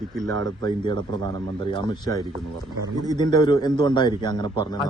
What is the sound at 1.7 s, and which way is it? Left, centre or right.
Speech, left.